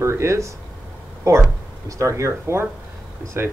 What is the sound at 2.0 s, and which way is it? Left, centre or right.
Speech, right.